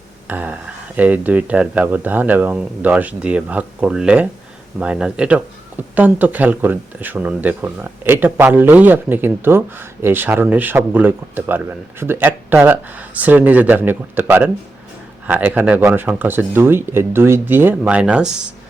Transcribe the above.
হ্যাঁ, এই দুইটার ব্যবধান এবং 10 দিয়ে ভাগ করলে মাইনাস, এটা অত্যন্ত খেয়াল করে শুনুন, দেখুন, এটা পারলেই আপনি কিন্তু এই সারণীর সবগুলোই করতে পারবেন। শুধু একটা শ্রেণী যদি আপনি করতে পারেন। হ্যাঁ, এখানে গণসংখ্যা হচ্ছে 2, এই 2 দিয়ে মাইনাস।